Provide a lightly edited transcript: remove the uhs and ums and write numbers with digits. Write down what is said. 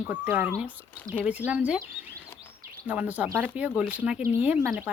করতে পারিনি। ভেবেছিলাম যে আমাদের সবার প্রিয় গোলুসোনাকে নিয়ে মানে।